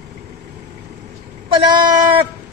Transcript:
पलक।